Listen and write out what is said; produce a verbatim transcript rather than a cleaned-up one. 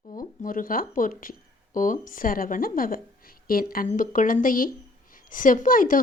ஓம் முருகா போற்றி. ஓம் சரவண பவ. என் அன்பு குழந்தையே, செவ்வாய்.